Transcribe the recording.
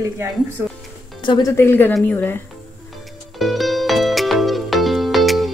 लेके आई हूँ। सो अभी तो तेल गर्म ही हो रहा है।